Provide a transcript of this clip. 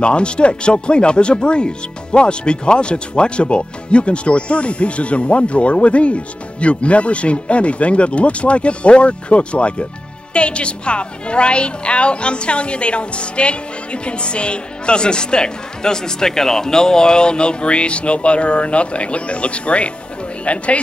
Non-stick, so cleanup is a breeze. Plus, because it's flexible, you can store 30 pieces in one drawer with ease. You've never seen anything that looks like it or cooks like it. They just pop right out. I'm telling you, they don't stick. You can see. Doesn't stick. Doesn't stick at all. No oil, no grease, no butter or nothing. Look, that looks great. And tastes.